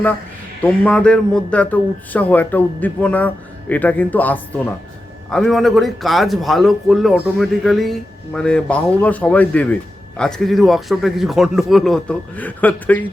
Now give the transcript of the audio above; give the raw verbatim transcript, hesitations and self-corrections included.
না, তোমাদের মধ্যে একটা উৎসাহ, একটা উদ্দীপনা, এটা কিন্তু আসতো না। আমি মনে করি কাজ ভালো করলে অটোমেটিক্যালি মানে বাহবা সবাই দেবে। আজকে যদি ওয়ার্কশপটা কিছু গন্ডগোল হতো, তো এই।